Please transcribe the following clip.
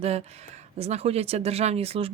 Де знаходяться державні службовці.